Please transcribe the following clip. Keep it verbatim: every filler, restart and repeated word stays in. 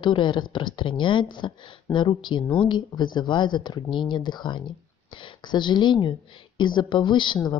Которая распространяется на руки и ноги, вызывая затруднение дыхания. К сожалению, из-за повышенного